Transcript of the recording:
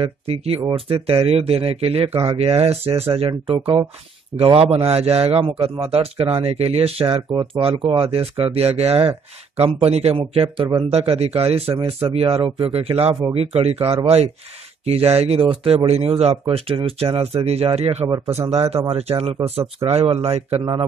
व्यक्ति की ओर से तहरीर देने के लिए कहा गया है। शेष एजेंटों को गवाह बनाया जाएगा। मुकदमा दर्ज कराने के लिए शहर कोतवाल को आदेश कर दिया गया है। कंपनी के मुख्य प्रबंधक अधिकारी समेत सभी आरोपियों के खिलाफ होगी कड़ी कार्रवाई की जाएगी। दोस्तों, बड़ी न्यूज़ आपको state news channel से दी जा रही है। खबर पसंद आए तो हमारे चैनल को सब्सक्राइब और लाइक करना ना।